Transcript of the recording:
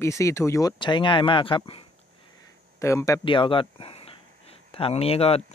Easy to use ใช้ง่ายมากครับ เติมแป๊บเดียวก็ ถังนี้ก็